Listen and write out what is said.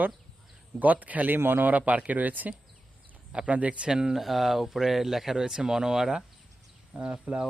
গদখালি মনোয়ারা পার্কে রয়েছে। আপনারা দেখছেন উপরে লেখা রয়েছে মনোয়ারা ফ্লাওয়ার।